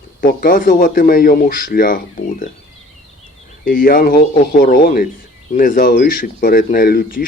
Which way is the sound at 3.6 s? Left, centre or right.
Left.